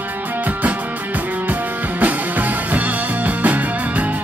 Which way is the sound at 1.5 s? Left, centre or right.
Right.